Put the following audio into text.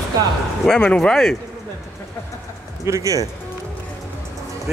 Ué, mas não vai? Por quê?